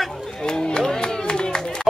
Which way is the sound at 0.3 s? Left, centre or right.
Left.